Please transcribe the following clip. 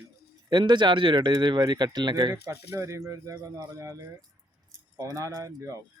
എന്തോ ചാർജ് വരും കേട്ടോ ഇത് വരി കട്ടിലിനൊക്കെ? കട്ടിൽ വരുമ്പോഴത്തേക്കെന്ന് പറഞ്ഞാൽ 14,000 രൂപ ആവും.